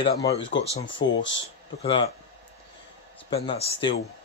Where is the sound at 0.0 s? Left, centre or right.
Centre.